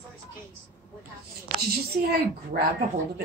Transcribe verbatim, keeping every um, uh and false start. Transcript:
Did you see how he grabbed a hold of it?